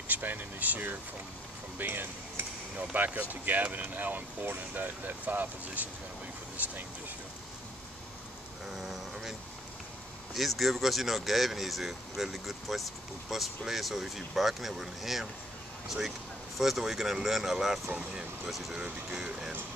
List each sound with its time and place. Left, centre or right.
0.1 s speech: right
1.8 s speech: right
2.9 s speech: right
8.7 s speech: centre
10.3 s speech: centre
16.5 s speech: centre